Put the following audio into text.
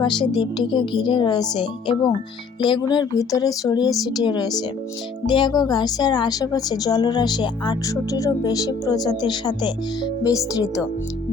পাশে দ্বীপটিকে ঘিরে রয়েছে এবং লেগুনের ভিতরে ছড়িয়ে ছিটিয়ে রয়েছে। দিয়েগো গার্সিয়ার আশেপাশে জলরাশি 800টিরও বেশি প্রজাতির সাথে বিস্তৃত।